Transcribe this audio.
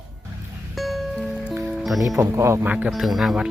ตอนนี้ผมก็ออกมาเกือบถึงหน้าวัด